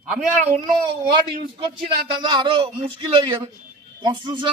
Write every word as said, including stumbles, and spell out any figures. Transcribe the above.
আমি আর অন্য word use করছি না, তাহলে আরো মুশকিল হয়ে যাবে। কনস্টিটিউশন।